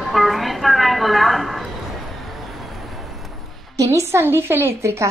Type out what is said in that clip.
Che Nissan Leaf elettrica.